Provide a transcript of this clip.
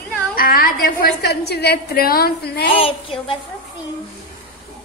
Não. Ah, depois quando tiver pronto, né? É, porque eu gosto assim.